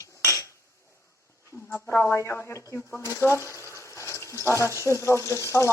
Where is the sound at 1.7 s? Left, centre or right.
Left.